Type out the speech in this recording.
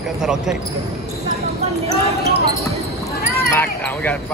Got that on tape. SmackDown. We got.